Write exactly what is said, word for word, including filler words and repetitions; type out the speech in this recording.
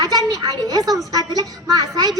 महाराजांनी आणि हे संस्कार दिले. मासाई.